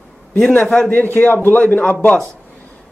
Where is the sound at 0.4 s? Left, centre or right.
Centre.